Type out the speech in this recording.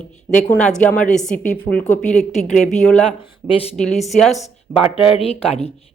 দেখুন আজকে আমার রেসিপি ফুলকপির একটি গ্রেভিওলা বেশ ডিলিশিয়াস বাটারি কারি।